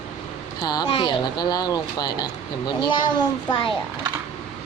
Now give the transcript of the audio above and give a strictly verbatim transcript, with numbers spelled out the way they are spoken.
ครับเขียนแล้วก็ลากลงไปอ่ะเขียนบนนี้ ลาก ก่อน ลงไปเหรอ